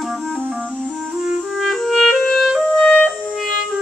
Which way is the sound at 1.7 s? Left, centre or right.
Centre.